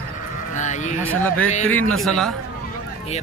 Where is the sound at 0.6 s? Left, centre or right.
Left.